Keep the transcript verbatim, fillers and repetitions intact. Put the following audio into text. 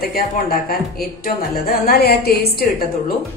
ഏത്തക്കാപ്പം ഉണ്ടാക്കാൻ ഏറ്റവും നല്ലത്. എന്നാലേ ആ ടേസ്റ്റ് കിട്ടത്തുള്ളൂ.